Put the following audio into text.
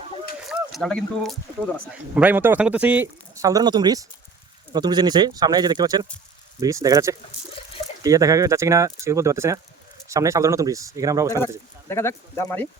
জালটা কিন্তু একটু ওজন আছে। আমরা এই মুহূর্তে অবস্থান করতেছি শালধরা নতুন ব্রিজ, নতুন ব্রিজের নিচে। সামনে যে দেখতে পাচ্ছেন ব্রিজ দেখা যাচ্ছে, ক্লিয়ার দেখা যাচ্ছে কিনা সেগুলো বলতে পারতেছি না। সামনে শালধরা নতুন ব্রিজ, এখানে আমরা অবস্থান করতেছি। দেখা যাক, জাল মারি।